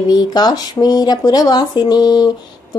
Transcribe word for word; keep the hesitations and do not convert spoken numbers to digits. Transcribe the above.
काश्मीरपुरवासिनी।